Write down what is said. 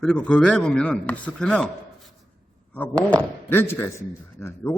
그리고 그 외에 보면은 이 스패너 하고 렌치가 있습니다. 예, 요거.